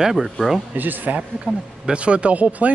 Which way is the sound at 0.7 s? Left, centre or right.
Right.